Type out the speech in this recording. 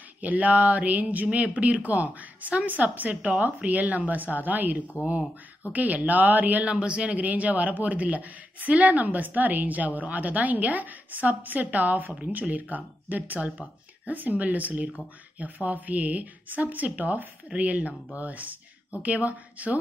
எல்லா ரேஞ்சுமே எப்படி இருக்கும்? Some subset of real நம்பர்ஸாக தான் இருக்கும். ஓகே, எல்லா ரியல் நம்பர்ஸும் எனக்கு ரேஞ்சாக வரப்போகிறது இல்லை, சில நம்பர்ஸ் தான் ரேஞ்சாக வரும். அதை தான் இங்கே சப்செட் ஆஃப் அப்படின்னு சொல்லியிருக்காங்க. That's alpha. சிம்பிளில் சொல்லியிருக்கோம், f of a subset of real numbers. ஓகேவா? ஸோ.